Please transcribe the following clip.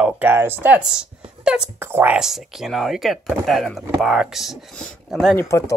Guys, that's classic, you know. You got to put that in the box, and then you put the